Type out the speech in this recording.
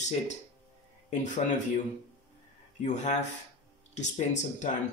Sit in front of you, you have to spend some time.